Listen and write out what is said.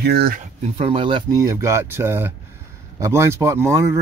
Here in front of my left knee, I've got a blind spot monitor.